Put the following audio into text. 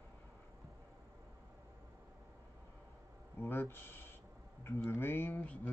Let's do the names.